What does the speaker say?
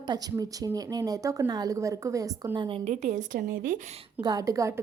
పచ్చిమిర్చిని నేనైతే ఒక 4 వరకు వేసుకున్నానండి. టేస్ట్ అనేది ఘాటు ఘాటు.